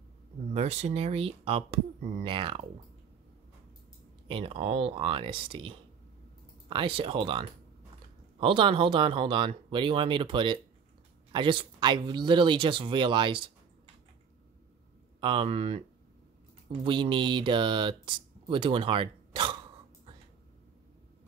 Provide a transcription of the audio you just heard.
Mercenary up now. In all honesty. I should... Hold on. Hold on, hold on, hold on. Where do you want me to put it? I literally just realized. We need, we're doing hard.